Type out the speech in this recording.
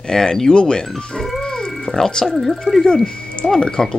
And you will win. For an outsider, you're pretty good. No wonder Kunkle